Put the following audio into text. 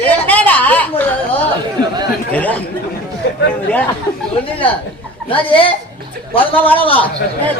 என்னடா? ஒண்ணுல. நாடி, போதுமா வேணாமா?